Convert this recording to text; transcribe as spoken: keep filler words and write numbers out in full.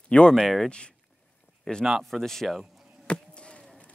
Your marriage is not for the show.